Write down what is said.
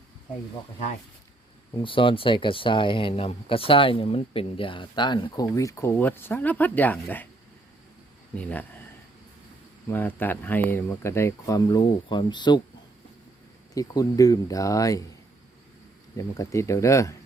ใส่บอกกระชาย ลุงซอนใส่กระชายให้นำกระชายเนี่ยมันเป็นยาต้านโควิดโควิดสารพัดอย่างเลย นี่แหละ มาตัดให้มันก็ได้ความรู้ความสุข ที่คุณดื่มได้ เดี๋ยวมันก็ติดเด้อเด้อ